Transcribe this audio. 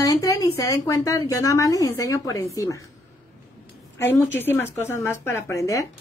Entren y se den cuenta, yo nada más les enseño por encima. Hay muchísimas cosas más para aprender.